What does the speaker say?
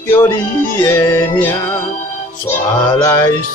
叫你的名，煞来。